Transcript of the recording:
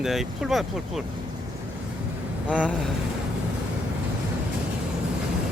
네, 풀 봐요, 풀, 풀. 아.